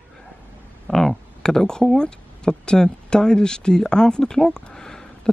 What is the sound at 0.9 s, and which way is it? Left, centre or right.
Speech, centre.